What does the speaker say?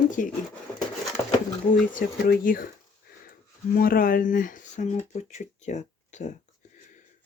І турбується про їх моральне самопочуття. Так.